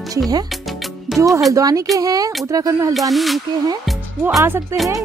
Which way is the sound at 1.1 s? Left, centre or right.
Centre.